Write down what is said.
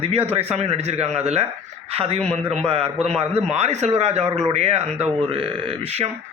திவ்யா துரைசாமியும் நடிச்சிருக்காங்க அதில். அதையும் வந்து ரொம்ப அற்புதமாக இருந்து மாரி செல்வராஜ் அவர்களுடைய அந்த ஒரு விஷயம்.